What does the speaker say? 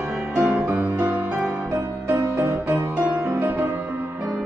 (no speech)